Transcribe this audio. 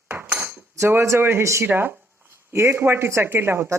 जवळजवळ हे शिरा 1 वाटीचा केला होता.